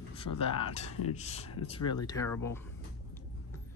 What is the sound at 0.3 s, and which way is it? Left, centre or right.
Speech, left.